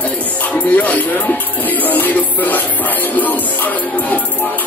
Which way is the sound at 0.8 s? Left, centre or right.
Left.